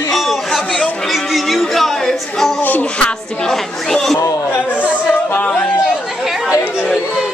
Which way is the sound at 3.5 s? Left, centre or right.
Centre.